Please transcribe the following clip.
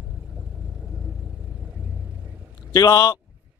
直落。